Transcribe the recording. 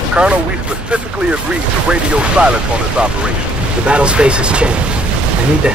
Colonel, we specifically agreed to radio silence on this operation. The battle space has changed. I need to